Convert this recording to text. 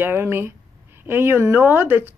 Jeremy, and you know the